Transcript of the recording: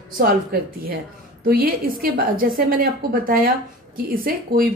Solve करती है। तो ये इसके जैसे मैंने आपको बताया कि इसे कोई